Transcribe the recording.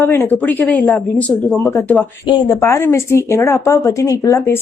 எனக்கு பிடிக்கவே இல்லை அப்படின்னு சொல்லிட்டு ரொம்ப கத்துவா. ஏன் இந்த பாரு மிஸ்டி, என்னோட அப்பாவை பத்தி நீ இப்படிலாம் பேச.